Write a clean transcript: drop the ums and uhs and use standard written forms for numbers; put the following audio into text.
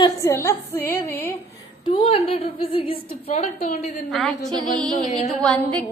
ಎಲ್ಲ ಸೇರಿ 200 ರುಪೀಸಿಗೆ ಇಷ್ಟು ಪ್ರಾಡಕ್ಟ್ ತಗೊಂಡಿದ್ದೀನಿ. ಆಕ್ಚುಲಿ ಇದು ಒಂದಕ್ಕೆ.